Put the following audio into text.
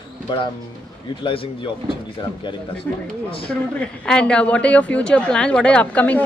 But I'm utilizing the opportunities that I'm getting thus far. And what are your future plans? What are your upcoming